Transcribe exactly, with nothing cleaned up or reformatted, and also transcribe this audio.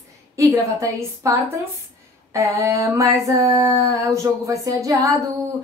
e Gravataí Spartans, é, mas uh, o jogo vai ser adiado.